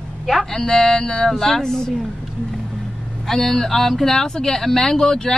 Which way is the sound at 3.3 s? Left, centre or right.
Centre.